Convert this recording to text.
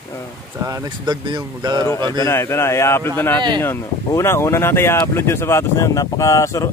Sa next vlog na yung maglalaro kami. Ito na, i-upload na natin yun. Una natin i-upload yung sapatos na yun. Napaka